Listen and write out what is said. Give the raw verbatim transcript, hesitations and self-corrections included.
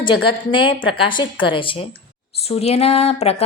જગતને પ્રકાશિત કરે છે. સૂર્યના પ્રકાશ.